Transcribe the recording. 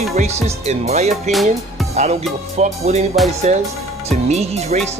Racist, in my opinion. I don't give a fuck what anybody says. To me, he's racist.